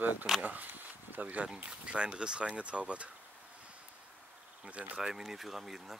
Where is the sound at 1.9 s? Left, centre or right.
Centre.